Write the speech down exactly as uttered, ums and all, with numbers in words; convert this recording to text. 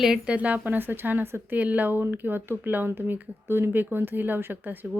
Plate त्याला आपण असं छान असं तेल लावून किंवा तूप लावून तुम्ही दोन्ही कोणतंही लावू शकता असे.